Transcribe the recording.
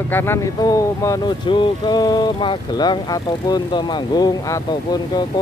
Kanan itu menuju ke Magelang ataupun Temanggung ataupun ke